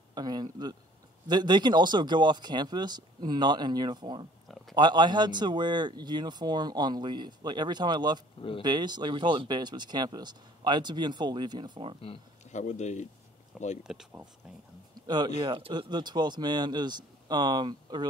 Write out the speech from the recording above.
I mean, they can also go off campus not in uniform. Okay. I had to wear uniform on leave. Like, every time I left base, like we call it base, but it's campus, I had to be in full leave uniform. How would they, like... The 12th man. Oh, yeah. The 12th man is a really